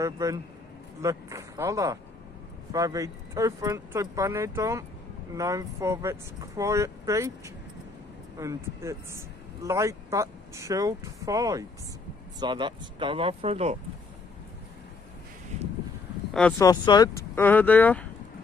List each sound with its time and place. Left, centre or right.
0.0 s speech: centre
16.3 s speech: centre